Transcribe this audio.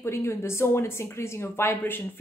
Putting you in the zone, it's increasing your vibration.